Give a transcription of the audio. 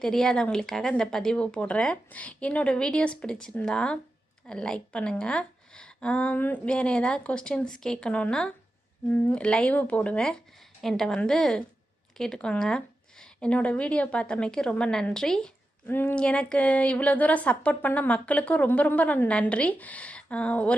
தெரியாதவங்களுக்காக இந்த பதிவு போடுறேன். என்னோடய வீடியோஸ் பிடிச்சிருந்தா லைக் பண்ணுங்கள். வேறு ஏதாவது கொஸ்டின்ஸ் கேட்கணுன்னா லைவு போடுவேன், என்கிட்ட வந்து கேட்டுக்கோங்க. என்னோடய வீடியோ பார்த்தமைக்கு ரொம்ப நன்றி. எனக்கு இவ்வளோ தூரம் சப்போர்ட் பண்ண மக்களுக்கும் ரொம்ப ரொம்ப நன்றி. ஒரு.